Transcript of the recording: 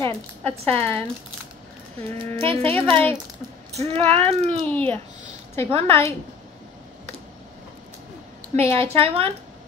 10. A 10. Okay, take a bite. Mommy. Take one bite. May I try one?